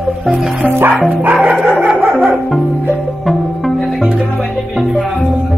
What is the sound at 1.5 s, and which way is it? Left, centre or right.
Music, centre.